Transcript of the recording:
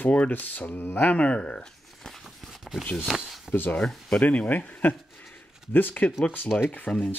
Ford Slammer, which is bizarre. But anyway, this kit looks like, from the